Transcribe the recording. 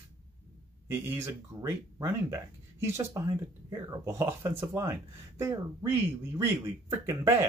He's a great running back. He's just behind a terrible offensive line. They are really, really freaking bad.